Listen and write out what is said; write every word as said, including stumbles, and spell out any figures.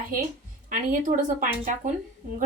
आहे आणि हे थोडंसं पाणी टाकून.